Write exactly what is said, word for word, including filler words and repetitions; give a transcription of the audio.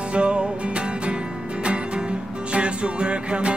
Soul. Just to work on.